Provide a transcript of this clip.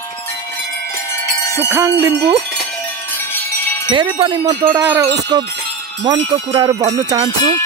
सुखाङ लिम्बू। फेरि पनि म दोहोऱ्याएर उसको मनको कुराहरू भन्न चाहन्छु।